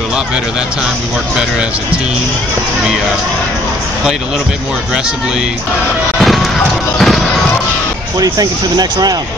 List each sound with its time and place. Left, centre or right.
6.1 s music: centre
8.2 s speech: right